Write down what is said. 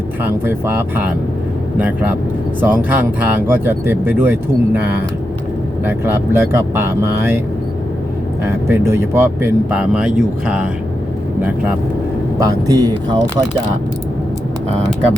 ทางไฟฟ้าผ่าน นะครับสองข้างทางก็จะเต็มไปด้วยทุ่งนา นะครับ แล้วก็ป่าไม้ เป็นโดยเฉพาะเป็นป่าไม้ยูคา นะครับ บางที่เขาก็จะ กำ